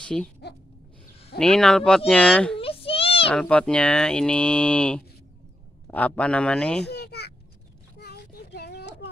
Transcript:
Sih. Ini knalpotnya. Knalpotnya ini apa namanya?